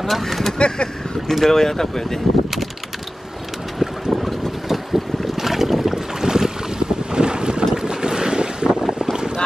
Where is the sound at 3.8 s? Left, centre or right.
Right.